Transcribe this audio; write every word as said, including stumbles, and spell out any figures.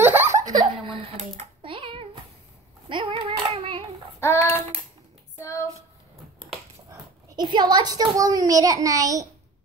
You're having a wonderful day. Um, so If y'all watch the one we made at night.